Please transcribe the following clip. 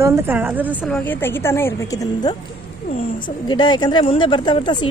ಒಂದು ಕಾರಣ. ಅದರ ಸಲುವಾಗಿ ತೆಗಿತಾನೆ ಇರ್ಬೇಕು ಇದೊಂದು ಸೊ ಗಿಡ. ಯಾಕಂದರೆ ಮುಂದೆ ಬರ್ತಾ ಬರ್ತಾ.